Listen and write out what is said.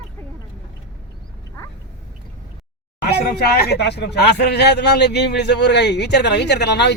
आश्रमशाळा आहे का इथं? आश्रमशाळा. आश्रम शाळेतून आणलंय बिंबळीचं पोरगा आहे. विचार त्याला, विचार त्याला नाव.